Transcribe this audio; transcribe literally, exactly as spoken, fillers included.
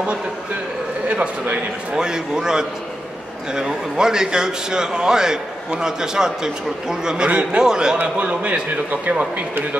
Mõtet edastada inimestele. Oi kurat, valige üks aeg, kuna te saate ükskord, tulge minu no nüüd, poole. Ma olen põllumees, nüüd hakkab kevad pihta, nüüd.